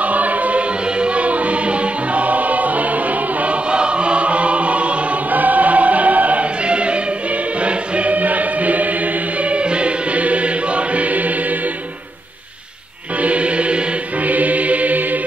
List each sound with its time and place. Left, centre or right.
0.0 s choir: right
13.2 s chant: right
14.3 s chant: right